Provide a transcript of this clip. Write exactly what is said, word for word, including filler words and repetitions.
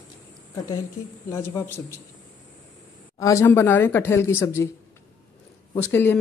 कटहल की लाजवाब सब्जी। आज हम बना रहे हैं कटहल की सब्जी। उसके लिए।